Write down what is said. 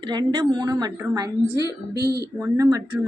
2, 3 மற்றும் 5, பி 1 மற்றும்.